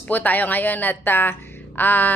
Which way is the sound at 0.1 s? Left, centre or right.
Left.